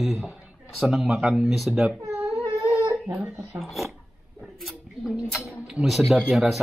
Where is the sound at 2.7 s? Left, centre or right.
Right.